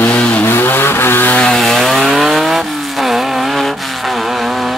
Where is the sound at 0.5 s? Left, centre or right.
Left.